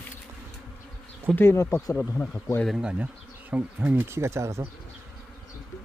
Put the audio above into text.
컨테이너 박스라도 하나 갖고 와야 되는 거 아니야? 형님 키가 작아서.